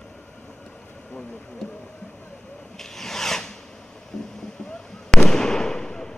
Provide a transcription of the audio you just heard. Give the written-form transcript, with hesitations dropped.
Вон машина.